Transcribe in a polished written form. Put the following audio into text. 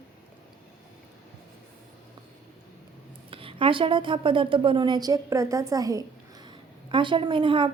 आषाढात हा पदार्थ बनवण्याची एक प्रथाच आहे. आषाढ महिना हा.